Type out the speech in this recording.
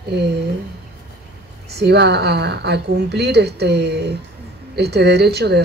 Se iba a cumplir este derecho de